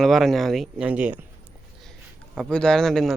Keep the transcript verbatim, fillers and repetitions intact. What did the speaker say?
നിങ്ങൾ പറഞ്ഞാൽ മതി, ഞാൻ ചെയ്യാം. അപ്പോൾ ഇതായിരുന്നു ഇന്നത്തെ.